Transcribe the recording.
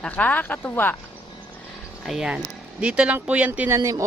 Nakakatuwa. Ayan. Dito lang po yan tinanim.